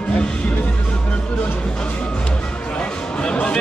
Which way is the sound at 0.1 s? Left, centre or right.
Left.